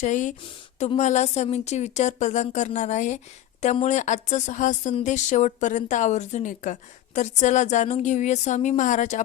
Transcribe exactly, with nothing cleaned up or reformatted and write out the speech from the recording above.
तुम्हाला स्वामींचे विचार प्रदान करणार आहे. त्यामुळे आजचा हा संदेश शेवटपर्यंत आवर्जून ऐका. तर चला जाणून घेऊया स्वामी महाराज.